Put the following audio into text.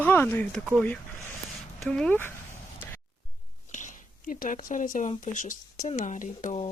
Поганою такою. Тому. І так, зараз я вам пишу сценарій до.